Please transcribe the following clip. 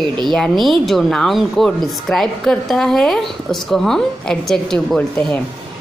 यानी जो नाउन को डिस्क्राइब करता है उसको हम एडजेक्टिव बोलते हैं।